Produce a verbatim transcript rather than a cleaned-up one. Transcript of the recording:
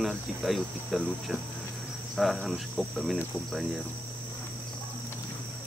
Ayotik ta lucha. Ah, nos compañero.